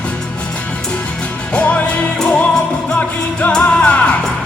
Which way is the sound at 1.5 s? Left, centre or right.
Left.